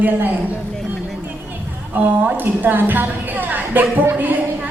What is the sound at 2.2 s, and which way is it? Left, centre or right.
A woman's voice, right.